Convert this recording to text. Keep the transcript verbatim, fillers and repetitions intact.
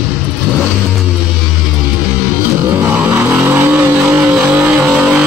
(no speech)